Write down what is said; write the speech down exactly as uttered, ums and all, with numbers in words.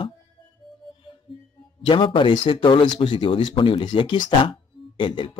Ya me aparece todos los dispositivos disponibles y aquí está el del